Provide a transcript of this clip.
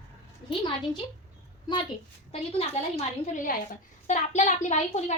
ही मार्जिनची marking. तर इथून आपल्याला ही मार्जिन ठेवलेली आहे आपण. तर आपल्याला आपली बाही खोली.